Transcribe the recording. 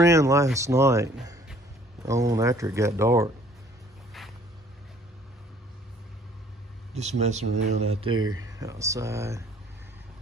Ran last night on after it got dark. Just messing around out there outside.